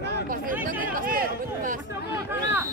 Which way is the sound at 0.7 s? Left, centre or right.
Right.